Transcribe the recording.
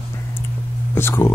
That's cool.